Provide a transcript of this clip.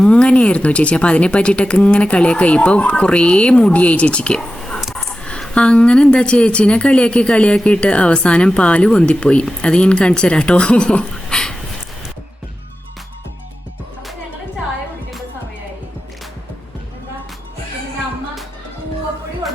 അങ്ങനെയായിരുന്നു ചേച്ചി. അപ്പോൾ അതിനെ പറ്റിയിട്ടൊക്കെ ഇങ്ങനെ കളിയാക്കി. ഇപ്പോൾ കുറേ മുടിയായി ചേച്ചിക്ക്. അങ്ങനെ എന്താ ചേച്ചീനെ കളിയാക്കി കളിയാക്കിയിട്ട് അവസാനം പാല് പൊന്തിപ്പോയി. അത് ഞാൻ കാണിച്ചു തരാട്ടോ. ഞങ്ങൾ ചായ കുടിക്കേണ്ട സമയമായി. എന്താ പിന്നെ അമ്മ കൂവപ്പൊടി.